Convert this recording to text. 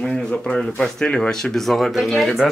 Мы не заправили постели, вообще безалаберные ребята.